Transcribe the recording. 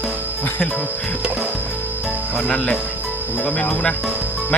ไม่รู้ ก็นั่นแหละ ผมก็ไม่รู้นะ